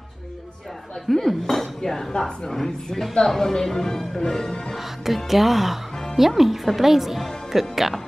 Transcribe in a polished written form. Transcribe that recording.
Yeah, that's nice. That one in blue. Good girl. Yummy for Blazy. Good girl.